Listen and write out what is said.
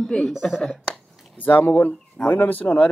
Mbeshya. Izamubona muri ino minsi noneho.